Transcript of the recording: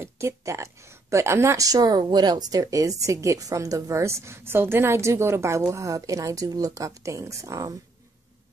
I get that. But I'm not sure what else there is to get from the verse. So then I do go to Bible Hub and I do look up things.